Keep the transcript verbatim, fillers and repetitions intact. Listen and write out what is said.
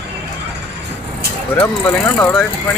ഒരമ്പലം കണ്ടോ അവിടെ പണി.